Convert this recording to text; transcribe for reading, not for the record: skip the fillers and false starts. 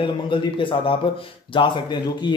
तो मंगलदीप के साथ आप जा सकते हैं, जो कि।